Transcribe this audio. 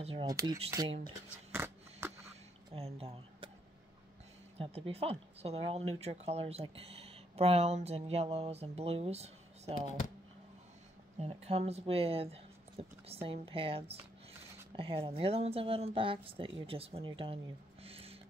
They're all beach themed, and that to be fun. So they're all neutral colors, like browns and yellows and blues. So, and it comes with the same pads I had on the other ones I've unboxed that you just, when you're done, you